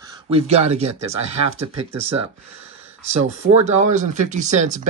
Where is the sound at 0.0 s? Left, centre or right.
Centre.